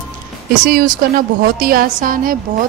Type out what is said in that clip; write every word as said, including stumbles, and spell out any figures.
इसे यूज़ करना बहुत ही आसान है, बहुत।